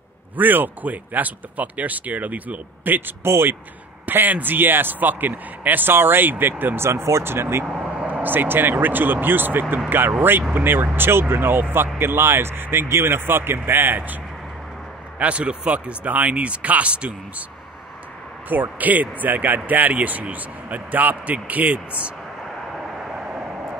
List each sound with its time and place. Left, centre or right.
0.4 s speech: right
3.3 s speech: right
4.0 s speech: right
6.9 s speech: right
7.2 s speech: right
7.6 s vehicle: centre
8.1 s speech: right
15.1 s speech: right
18.5 s speech: right